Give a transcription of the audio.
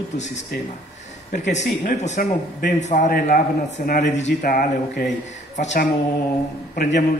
Tutto il sistema. Perché sì, noi possiamo ben fare l'hub nazionale digitale, ok, prendiamo.